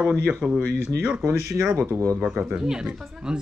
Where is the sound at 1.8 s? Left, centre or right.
Right.